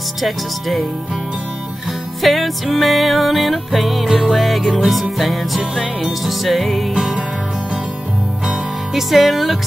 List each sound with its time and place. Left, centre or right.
0.2 s music: centre
2.2 s music: centre
6.9 s music: centre
8.5 s music: centre